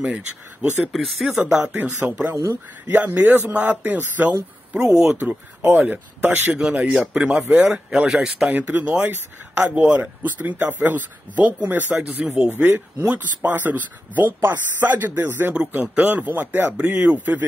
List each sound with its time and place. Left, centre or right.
0.0 s speech: centre
0.9 s speech: centre
1.6 s speech: right
2.3 s speech: right
2.9 s speech: right
4.7 s speech: centre
5.0 s speech: right
6.5 s speech: centre
7.4 s speech: right
7.7 s speech: centre
8.5 s speech: right
12.4 s speech: right